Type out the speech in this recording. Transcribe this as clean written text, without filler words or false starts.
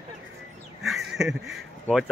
बहुत।